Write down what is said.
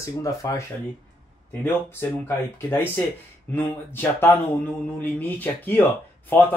Segunda faixa ali, entendeu? Pra você não cair, porque daí você não, já tá no limite aqui, ó, falta.